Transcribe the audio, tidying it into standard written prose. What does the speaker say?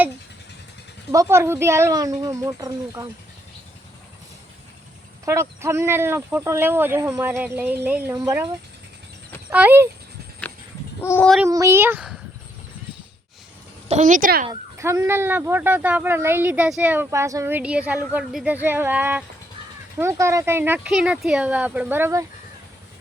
બપોર સુધી હાલવાનું છે મોટરનું કામ. થોડોક થંબનેલનો ફોટો લેવો જોઈએ મારે, એટલે એ લઈ લઉં, બરાબર. આઈ મોરી મૈયા. તો મિત્ર, થંબનેલના ફોટો તો આપણે લઈ લીધા છે. હવે પાછો વિડીયો ચાલુ કરી દીધો છે. હવે આ શું કરે કંઈ નક્કી નથી હવે આપણે, બરાબર.